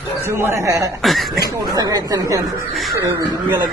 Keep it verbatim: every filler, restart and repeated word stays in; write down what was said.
ಸುಮ್ಮನೆ.